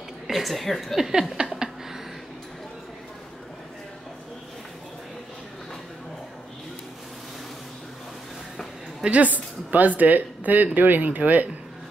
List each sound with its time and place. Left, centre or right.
0.3 s a woman's voice: centre
9.0 s a woman's voice: right